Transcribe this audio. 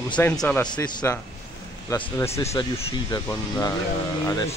Senza la stessa riuscita con adesso.